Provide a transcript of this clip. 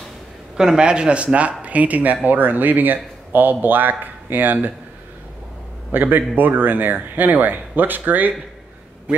Couldn't imagine us not painting that motor and leaving it all black and like a big booger in there. Anyway, looks great. We